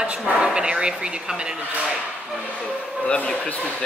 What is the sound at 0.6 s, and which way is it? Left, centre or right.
Speech, centre.